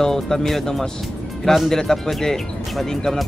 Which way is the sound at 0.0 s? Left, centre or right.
Centre.